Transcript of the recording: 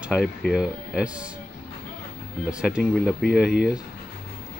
Type here S and the setting will appear here.